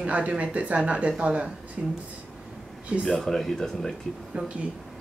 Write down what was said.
Other methods are not Dettol lah, since he's Yeah, correct. He doesn't like it. Okay.